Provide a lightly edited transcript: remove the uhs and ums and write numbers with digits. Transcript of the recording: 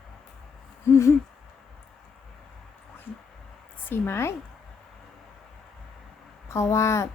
สี่ไม้ เพราะว่า